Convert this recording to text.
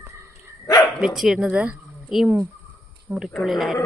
വെച്ചിരുന്നത് ഈ മുറിക്കുള്ളിലായിരുന്നു.